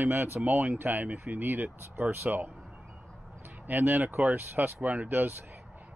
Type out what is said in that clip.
Minutes of mowing time if you need it or so. And then of course Husqvarna does